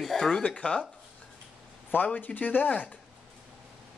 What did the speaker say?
Through the cup? Why would you do that?